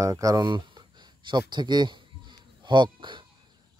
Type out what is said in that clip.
কারণ সব থেকে হক।